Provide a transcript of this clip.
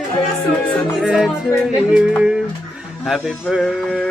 Birthday to you. Happy birthday.